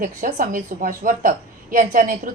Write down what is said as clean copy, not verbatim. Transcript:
अध्यक्ष समीर सुभाष वर्तक यांच्या नेतृत्वात.